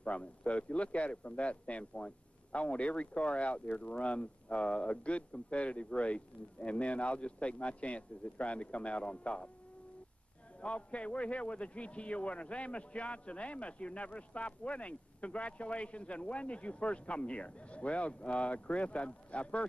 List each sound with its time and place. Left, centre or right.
0.0 s a man's voice: left
10.6 s a man's voice: left